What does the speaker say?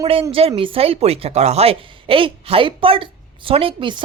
রেঞ্জের মিসাইল পরীক্ষা করা হয়। এই হাইপারসনিক।